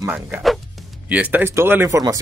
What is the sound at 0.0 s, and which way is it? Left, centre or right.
Speech, centre.